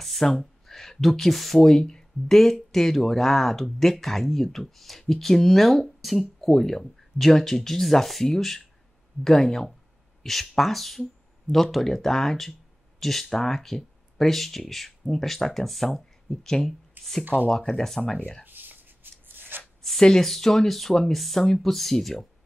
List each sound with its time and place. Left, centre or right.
0.0 s speech: centre
17.2 s speech: right
17.5 s speech: centre
18.4 s shuffling cards: right
20.0 s speech: centre